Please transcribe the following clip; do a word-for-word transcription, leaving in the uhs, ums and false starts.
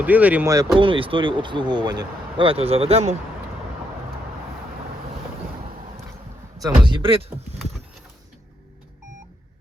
Дилері, має повну історію обслуговування. Давайте заведемо. Це у нас гібрид.